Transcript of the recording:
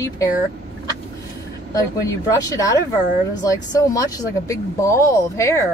Sheep hair. Like when you brush it out of her, it was like so much, it's like a big ball of hair.